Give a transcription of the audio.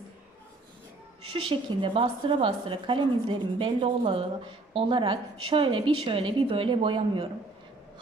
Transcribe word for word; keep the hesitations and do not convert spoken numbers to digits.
Şu şekilde bastıra bastıra kalem izlerimi belli olarak şöyle bir şöyle bir böyle boyamıyorum.